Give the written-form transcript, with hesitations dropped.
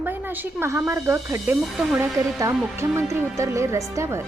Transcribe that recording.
मुंबई नाशिक महामार्ग खड्डेमुक्त होण्याकरिता मुख्यमंत्री उतरले रस्त्यावर.